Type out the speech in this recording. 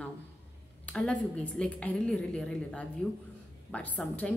I love you guys. Like, I really, really, really love you. But sometimes.